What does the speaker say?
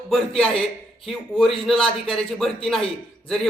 भरती आहे ही ओरिजिनल अधिकाऱ्याची भरती नाही. जर हे